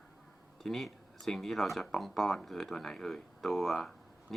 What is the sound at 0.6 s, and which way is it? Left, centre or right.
Speech, centre.